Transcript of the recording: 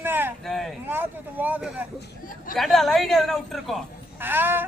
டேய். மாத்துது வாதுற. ஏன்டா லைன் எதனா விட்டுருக்கோம். ஆ.